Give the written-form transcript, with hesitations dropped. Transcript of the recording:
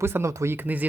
Написано в твоїй книзі.